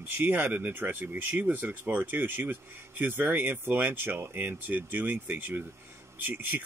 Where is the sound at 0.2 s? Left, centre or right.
Right.